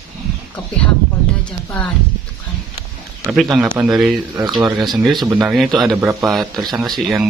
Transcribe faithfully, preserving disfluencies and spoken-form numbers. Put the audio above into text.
ke pihak Polda Jabar gitu kan. Tapi tanggapan dari keluarga sendiri sebenarnya itu ada berapa tersangka sih yang